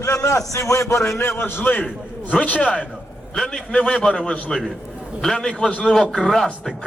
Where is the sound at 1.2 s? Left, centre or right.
Left.